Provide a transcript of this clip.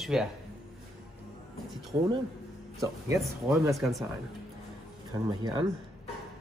Schwer. Zitrone. So, jetzt räumen wir das Ganze ein. Fangen wir hier an.